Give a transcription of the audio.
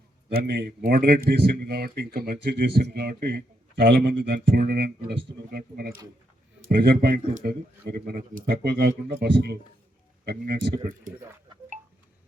దాన్ని మోడరేట్ చేసింది కాబట్టి, ఇంకా మంచిగా చేసింది కాబట్టి చాలా మంది దాన్ని చూడడానికి కూడా వస్తున్నారు. కాబట్టి మనకు ప్రెజర్ పాయింట్ ఉంటుంది. మరి మనకు తక్కువ కాకుండా బస్సులు కన్వీనియన్స్గా పెట్టుకోవాలి.